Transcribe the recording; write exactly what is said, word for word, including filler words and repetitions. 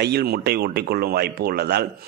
கையில் முட்டை ஒட்டிக்கொள்ளும் வாய்ப்பு உள்ளதால்.